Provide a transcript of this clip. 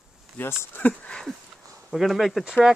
Yes. We're gonna make the trek.